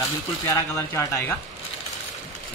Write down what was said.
बिल्कुल प्यारा colour chart आएगा।